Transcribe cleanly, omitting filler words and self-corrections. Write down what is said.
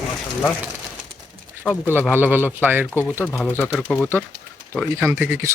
মাশাআল্লাহ, সবগুলা ভালো ভালো ফ্লাইয়ের কবুতর, ভালো জাতের কবুতর। তো এখান থেকে কিছু।